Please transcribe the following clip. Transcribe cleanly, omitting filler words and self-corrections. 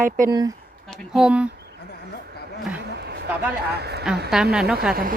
เป็น โฮม กลับได้เลยอ่ะ อ้าวตามนั้นเนาะค่ะท่านผู้